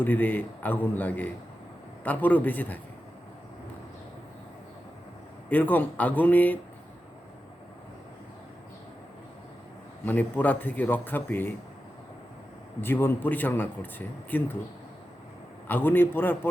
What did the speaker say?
শরীরে আগুন লাগে, তারপরেও বেঁচে থাকে। এরকম আগুনে মানে পোড়া থেকে রক্ষা পেয়ে জীবন পরিচালনা করছে, কিন্তু আগুনে পোড়ার পর।